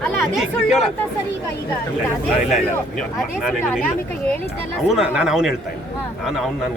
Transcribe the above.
ಅಲ್ಲ, ಅದೇ ಸುಳ್ಳು ಅಂತ ಸರ್. ಈಗ ಇಲ್ಲ, ಇಲ್ಲ, ಇಲ್ಲ. ಅದೇ ಸುಳ್ಳು, ಅದೇ ಸುಳ್ಳು. ಅನಾಮಿಕ ಹೇಳಿದ್ದೆಲ್ಲ. ಅವನ ನಾನು ಅವನು ಹೇಳ್ತಾ ಇಲ್ಲ. ನಾನು.